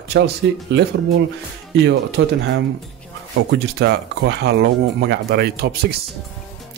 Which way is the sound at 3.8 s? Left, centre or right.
Right.